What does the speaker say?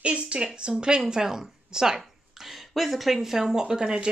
is to get some clingfilm. So with the clingfilm, what we're going to